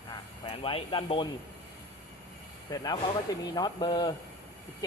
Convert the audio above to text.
แขวนไว้ด้านบน เสร็จแล้วเขาก็จะมีน็อตเบอร์